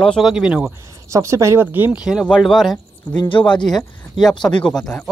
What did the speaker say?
Loss होगा कि win होगा। सबसे पहली बात, गेम खेल वर्ल्ड वार है, विंजोबाजी है, ये आप सभी को पता है।